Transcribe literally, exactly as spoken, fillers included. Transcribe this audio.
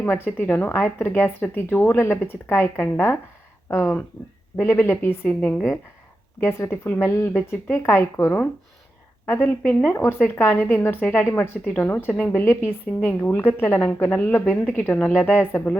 ಮಡ್ಚಿತ್ತಿಡೋನು. ಆಯ್ತರ gas ರತಿ ಜೋರೆಲ್ಲ ಬೆಚ್ಚಿತ್ ಕಾಯ್ಕಂಡ ಬೆಲೆ ಬೆಲೆ piece ಇಂದೆಂಗೆ gas ರತಿ full ಮೆಲ್ಲ ಬೆಚ್ಚಿತ್ತೆ ಕಾಯ್ಕೋರು. ಅದ್ರಲ್ಲಿ ಪಿನ್ನೆ ஒரு ಸೈಡ್ ಕಾഞ്ഞത് ಇನ್ನೊരു ಸೈಡ್ ಅಡಿ ಮಡ್ಚಿತ್ತಿಡೋನು. ಚೆನ್ನಾಗಿ ಬೆಲ್ಲೆ ಪೀಸ್ ಇಂದೆಂಗೆ ಉಳ್ಗತ್ಲೆಲ್ಲ ನಂಗೆ നല്ല ಬೆಂದು ಕಿಟ್ಟೋನು നല്ല ಸಬಲು.